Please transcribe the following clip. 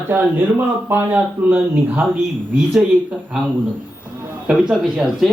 निर्मळ पाण्यातून निघाली वीज एक रांगून. कविता कशी असते?